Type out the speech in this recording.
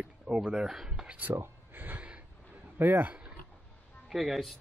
Over there. So, but yeah. Okay guys,